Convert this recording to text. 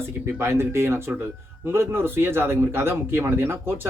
இப்படி பயந்துக்கிட்டே நான் சொல்றது. உங்களுக்குன்னு ஒரு சுய ஜாதகம் இருக்குது, அதான் முக்கியமானது. ஏன்னா கோச்சார.